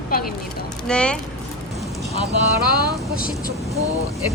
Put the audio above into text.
빵입니다. 네. 아바라, 허시초코,